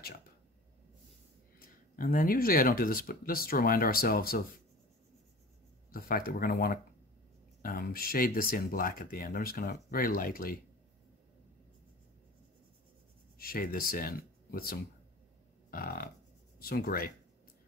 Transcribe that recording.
Up. And then usually I don't do this, but let's remind ourselves of the fact that we're going to want to shade this in black at the end. I'm just going to very lightly shade this in with some gray.